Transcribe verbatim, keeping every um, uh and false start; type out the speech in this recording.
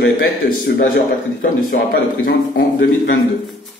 Répète, ce major Patrick Nicole ne sera pas le président en deux mille vingt-deux.